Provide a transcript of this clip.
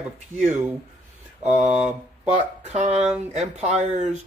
A few, but Kong, Empires.